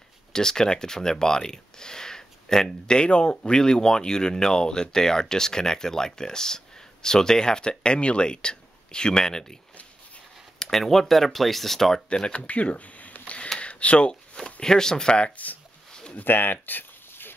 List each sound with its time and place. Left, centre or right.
0.3 s speech: left
3.0 s speech: left
10.6 s speech: centre
12.1 s speech: left
12.4 s speech: left
13.6 s a sound: left
14.3 s speech: left
15.3 s speech: left
16.2 s speech: left